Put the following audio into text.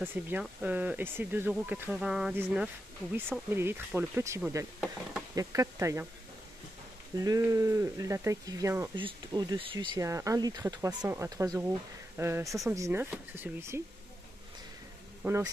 Ça c'est bien. Et c'est 2,99 €, 800 ml pour le petit modèle. Il y a 4 tailles, hein. La taille qui vient juste au-dessus, c'est à 1 litre 300 à 3,79 €, c'est celui-ci. On a aussi